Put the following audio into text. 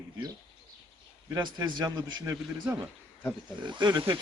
Gidiyor. Biraz tez canlı düşünebiliriz ama Tabii tabii. Devlet hep.